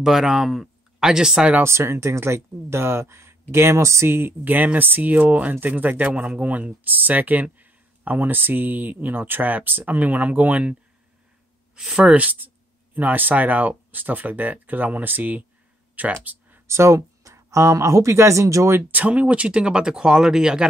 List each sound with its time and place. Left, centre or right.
0.0 s speech: centre
1.6 s speech: right
4.7 s speech: right
11.7 s speech: centre
12.0 s speech: right
16.3 s a sound: right
16.6 s speech: right
18.8 s speech: right; by 20.6 s centre